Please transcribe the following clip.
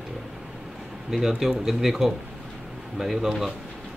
नहीं जानते हो? जल्दी देखो, मैं नहीं बताऊंगा।